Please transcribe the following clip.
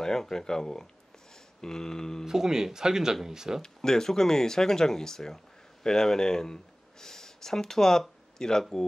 그러니까 뭐 소금이 살균 작용이 있어요? 네, 소금이 살균 작용이 있어요. 왜냐면은 삼투압이라고.